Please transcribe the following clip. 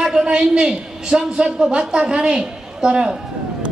बाटो नहिँड्ने, संसदको भत्ता खाने, तर।